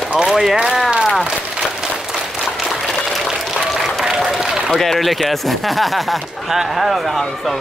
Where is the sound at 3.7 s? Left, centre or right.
Centre.